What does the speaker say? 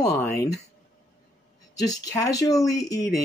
Line, just casually eating.